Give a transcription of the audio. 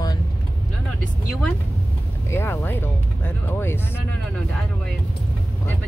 One. No, this new one? Yeah, Lidl. That No, always. No, the other one.